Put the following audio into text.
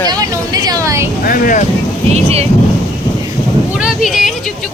আমার নন্দে জামাই, এই যে পুরো ভিজে গেছে চুপচুপ।